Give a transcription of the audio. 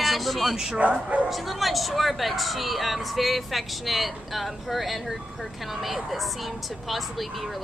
A little unsure. She's a little unsure, but she is very affectionate. Her and her kennel mate that seem to possibly be related.